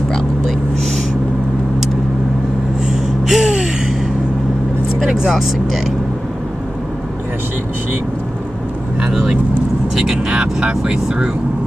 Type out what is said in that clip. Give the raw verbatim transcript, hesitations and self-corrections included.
Probably. It's been an exhausting day. Yeah, she, she had to like take a nap halfway through.